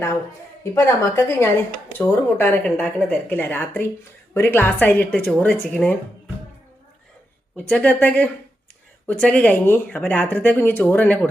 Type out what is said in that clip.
ഉണ്ടാവും. ഇപ്പം അതാ മക്കൾക്ക് ഞാൻ ചോറ് കൂട്ടാനൊക്കെ ഉണ്ടാക്കുന്ന തിരക്കില്ല. രാത്രി ഒരു ഗ്ലാസ് അരിയിട്ട് ചോറ് വെച്ചിക്കണ്. ഉച്ചക്ക് കഴിഞ്ഞ്. അപ്പോൾ രാത്രിത്തേക്ക് ഇനി ചോറ് തന്നെ.